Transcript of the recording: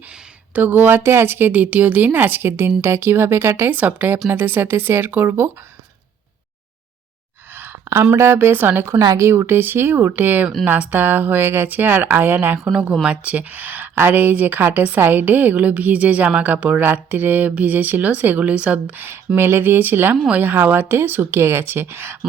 তো গোয়াতে আজকে দ্বিতীয় দিন, আজকের দিনটা কিভাবে কাটাই সবটাই আপনাদের সাথে শেয়ার করব। আমরা বেশ অনেকক্ষণ আগেই উঠেছি, উঠে নাস্তা হয়ে গেছে আর আয়ান এখনও ঘুমাচ্ছে। আর এই যে খাটের সাইডে এগুলো ভিজে জামা কাপড়, রাত্রিরে ভিজেছিল, সেগুলোই সব মেলে দিয়েছিলাম, ওই হাওয়াতে শুকিয়ে গেছে।